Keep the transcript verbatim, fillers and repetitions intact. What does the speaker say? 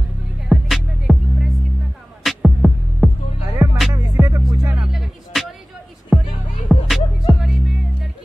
नहीं कह रहा, लेकिन मैं देखती हूँ प्रेस कितना काम आती है। अरे मैडम, इसीलिए तो पूछा ना। स्टोरी जो स्टोरी होगी, स्टोरी में लड़की।